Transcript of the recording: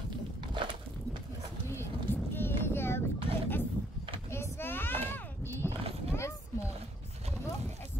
Is small.